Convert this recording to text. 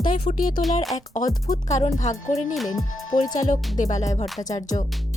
ফুটিয়ে তোলার এক অদ্ভুত কারণ ভাগ করে নিলেন পরিচালক দেবালয় ভট্টাচার্য।